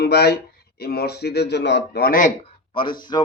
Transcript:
ভাই এই মসজিদের জন্য অনেক পরিশ্রম।